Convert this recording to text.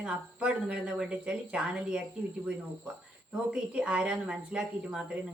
അപ്പോൾ നിങ്ങളെന്താ വേണ്ടത് വെച്ചാൽ ചാനൽ ആക്ടിവിറ്റി പോയി നോക്കുക. നോക്കിയിട്ട് ആരാന്ന് മനസ്സിലാക്കിയിട്ട് മാത്രമേ.